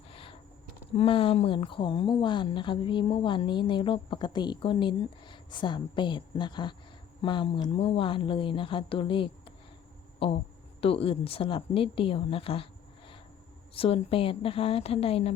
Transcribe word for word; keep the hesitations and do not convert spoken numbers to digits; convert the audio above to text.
มาเหมือนของเมื่อวานนะคะพี่ๆเมื่อวานนี้ในรอบปกติก็เน้น สามแปด นะคะ มาเหมือนเมื่อวานเลยนะคะ ตัวเลข ออกตัวอื่นสลับนิดเดียวนะคะ ส่วน แปด นะคะท่านใดนำ